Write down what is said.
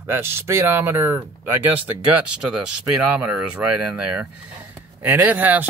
That speedometer, I guess the guts to the speedometer is right in there. And it has